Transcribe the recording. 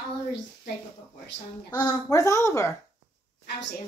Oliver's diaper before, so I'm gonna. Where's Oliver? I don't see him.